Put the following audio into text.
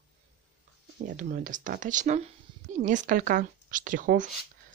Я думаю, достаточно. И несколько штрихов.